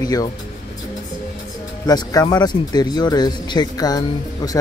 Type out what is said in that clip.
Las cámaras interiores checan, o sea,